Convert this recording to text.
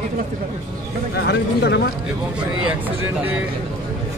এবং সেই অ্যাক্সিডেন্টে।